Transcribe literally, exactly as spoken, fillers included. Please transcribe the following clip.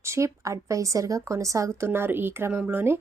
Chief అడ్వైజర్గా కొనసాగుతున్నారు. ఈ క్రమంలోనే.